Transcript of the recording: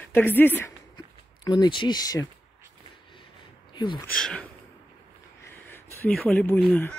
Так здесь вони чище и лучше. Тут у них волейбольная.